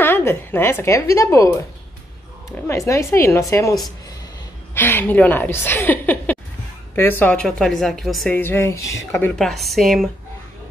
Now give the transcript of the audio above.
Nada, né? Só quer vida boa. Mas não é isso aí, nós somos milionários. Pessoal, deixa eu atualizar aqui vocês, gente. Cabelo pra cima.